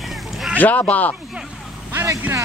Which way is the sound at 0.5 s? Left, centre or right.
Left.